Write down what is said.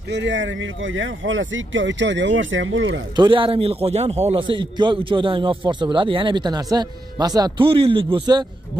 4,5 yil qolgan, xohlasa 2 oy, 3 oyda yuborsa ham bo'laveradi. 4,5 yil qolgan, xohlasa 2 oy, 3 oydan ham yopib borsa bo'ladi. Yana bitta narsa, masalan, 4 yillik bo'lsa,